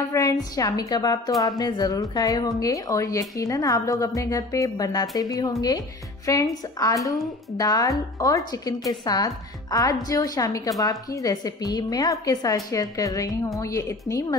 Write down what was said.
Friends, shami kebab तो आपने ज़रूर खाए होंगे और यकीनन आप लोग अपने घर पे बनाते भी होंगे। फ्रेंड्स, आलू, दाल और चिकन के साथ आज जो शामी कबाब की रेसिपी मैं आपके साथ शेयर कर रही हूँ, ये इतनी।